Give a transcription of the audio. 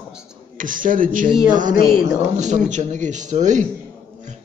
Che stai leggendo? Io credo. No, non sto leggendo questo, eh?